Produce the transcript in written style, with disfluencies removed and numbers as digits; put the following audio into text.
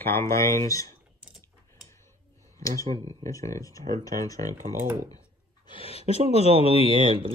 Combines. This one is a hard time trying to come out. This one goes all the way in, but